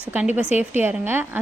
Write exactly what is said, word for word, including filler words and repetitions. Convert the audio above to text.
So கண்டிப்பாக சேஃப்டியாக இருங்க.